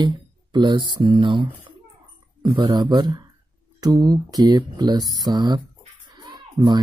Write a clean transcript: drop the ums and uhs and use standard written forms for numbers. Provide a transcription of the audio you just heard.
Plus 9 बराबर 2k plus 7।